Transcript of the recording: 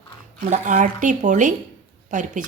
നമ്മുടെ അടിപൊളി പരിപ്പ്.